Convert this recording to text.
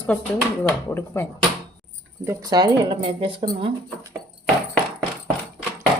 ఇదిగో ఉడికిపోయింది. ఇది ఒకసారి ఇలా మెదిపేసుకుందాం.